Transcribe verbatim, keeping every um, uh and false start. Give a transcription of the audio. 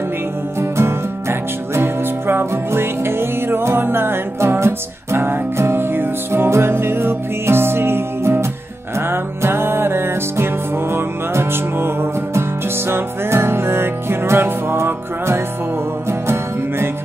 Need. Actually, there's probably eight or nine parts I could use for a new P C. I'm not asking for much more, just something that can run Far Cry four. Make